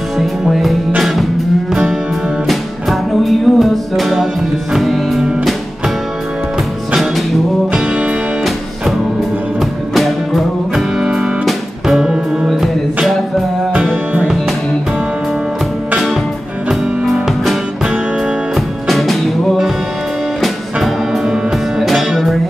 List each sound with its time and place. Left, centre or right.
0.2 s music: centre
9.9 s music: centre
11.0 s music: centre
11.4 s music: centre
17.0 s music: centre
20.3 s music: centre